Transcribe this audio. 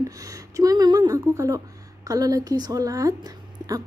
Cuma memang aku kalau lagi sholat.